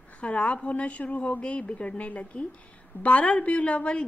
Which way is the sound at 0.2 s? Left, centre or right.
Left.